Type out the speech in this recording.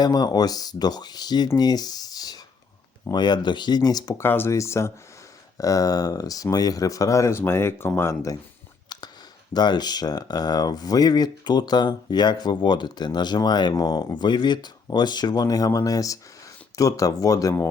Ось дохідність. Моя дохідність показується з моїх рефералів, з моєї команди. Далі, вивід тут, як виводити. Нажимаємо вивід, ось червоний гаманець. Тут вводимо.